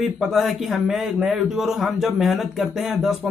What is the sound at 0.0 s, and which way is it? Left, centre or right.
A man's voice, centre.